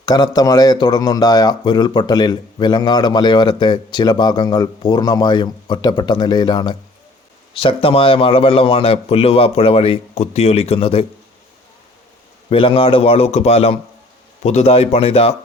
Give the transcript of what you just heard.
കനത്ത മഴയെ തുടർന്നുണ്ടായ ഉരുൾപൊട്ടലിൽ വിലങ്ങാട് മലയോരത്തെ ചില ഭാഗങ്ങൾ പൂർണ്ണമായും ഒറ്റപ്പെട്ട നിലയിലാണ്. ശക്തമായ മഴവെള്ളമാണ് പുല്ലുവ പുഴ വഴി കുത്തിയൊലിക്കുന്നത്. വിലങ്ങാട് വാളൂക്ക് പാലം, പുതുതായി പണിത